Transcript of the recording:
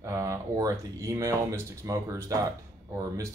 or at the email mysticsmokers or